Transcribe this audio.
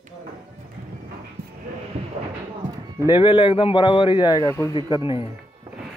Level एकदम बराबर ही जाएगा, कुछ दिक्कत नहीं है।